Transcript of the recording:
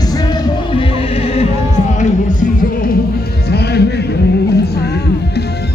是否你在我心中才会有谁？